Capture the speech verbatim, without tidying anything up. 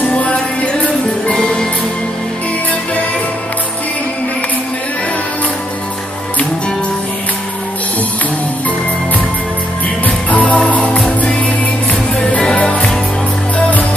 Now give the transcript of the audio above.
What you do, you're making me new. You make all things new.